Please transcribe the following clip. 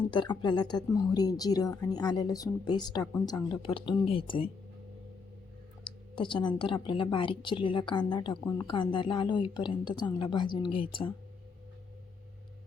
नंतर आपल्याला त्यात मोहरी, जिरं आणि आलं लसूण पेस्ट टाकून चांगलं परतून घ्यायचं आहे. त्याच्यानंतर आपल्याला बारीक चिरलेला कांदा टाकून कांदा लाल होईपर्यंत चांगला भाजून घ्यायचा.